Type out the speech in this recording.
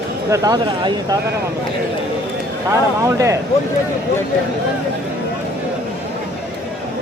తాగుతారా? అయ్యి తాగుతారా? మామూలు.